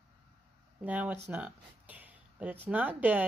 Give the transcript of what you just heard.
Now it's not. But it's not dead.